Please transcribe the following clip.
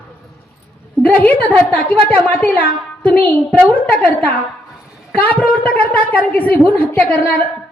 ग्रहित धरता किंवा त्या मातेला तुम्ही प्रवृत्त करता. का प्रवृत्त करतात? कारण की स्त्री भ्रूण हत्या करणार.